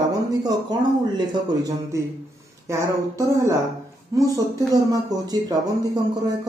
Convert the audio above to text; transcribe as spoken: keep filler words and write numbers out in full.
ପ୍ରାବନ୍ଧିକ କ'ଣ ଉଲ୍ଲେଖ କରିଛନ୍ତି? ଏହାର ଉତ୍ତର ହେଲା, ମୁଁ ସତ୍ୟଧର୍ମା କହୁଛି ପ୍ରାବନ୍ଧିକଙ୍କର ଏକ।